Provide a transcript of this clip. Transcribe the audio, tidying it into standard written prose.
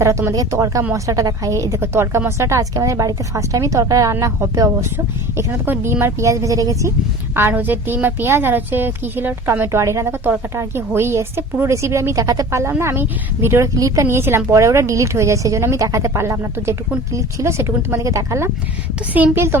তারা তোমাদেরকে তড়কা মশলাটা দেখাই। এই দেখো তড়কা মশলাটা আজকে আমাদের বাড়িতে ফার্স্ট টাইমই তরকা রান্না হবে অবশ্য। এখানে দেখো ডিম আর পেঁয়াজ ভেজে রেখেছি, আর হচ্ছে ডিম আর পেঁয়াজ আর হচ্ছে কি ছিল টমেটো। আর এখানে দেখো তরকাটা আর কি হয়েই এসছে। পুরো রেসিপি আমি দেখাতে পারলাম না, আমি ভিডিওর ক্লিপটা নিয়েছিলাম, পরে ওটা ডিলিট হয়ে যায়, সেই জন্য আমি দেখাতে পারলাম না। তো যেটুকুন ক্লিপ ছিল সেটুকুন তোমাদেরকে দেখালাম। তো সিম্পল।